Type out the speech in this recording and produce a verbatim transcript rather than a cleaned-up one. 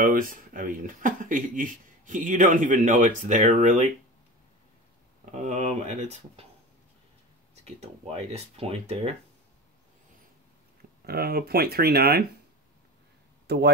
I mean, you, you don't even know it's there, really. Um, and it's, let's get the widest point there. Uh, point three nine. The